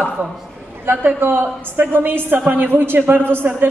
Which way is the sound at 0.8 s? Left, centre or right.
Right.